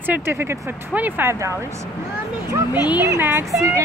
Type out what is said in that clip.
Certificate for $25. Me, Maxie,